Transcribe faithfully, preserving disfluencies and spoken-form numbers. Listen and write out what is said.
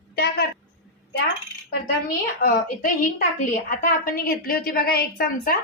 त्या कर त्याकरता मी इथे हिंग टाकली. आता आपण घेतली होती बघा एक चमचा.